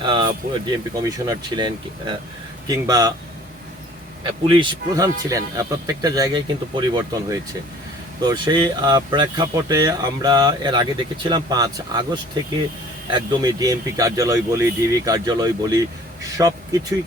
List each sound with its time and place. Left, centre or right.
0.0 s a sound: right
0.9 s speech: centre
4.2 s speech: right